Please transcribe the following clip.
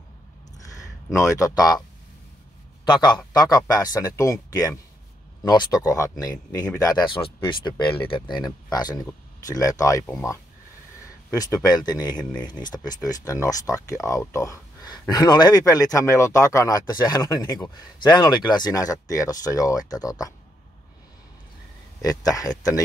Noi takapäässä ne tunkkien nostokohat, niin niihin pitää tehdä sellaiset pystypellit, että ne ei ne pääse niinku silleen taipumaan. Pystypelti niihin, niin niistä pystyy sitten nostaakin autoa. No levipellithän meillä on takana, että sehän oli kyllä sinänsä tiedossa joo, että.